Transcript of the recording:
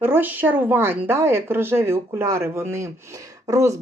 Розчарувань, да, як рожеві окуляри, вони.